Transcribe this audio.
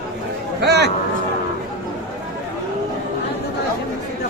হ্যাঁ।